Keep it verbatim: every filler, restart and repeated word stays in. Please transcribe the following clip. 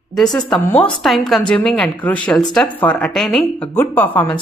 This is the most time consuming and crucial step for attaining a good performance.